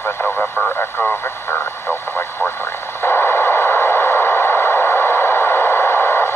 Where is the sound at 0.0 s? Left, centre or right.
Left.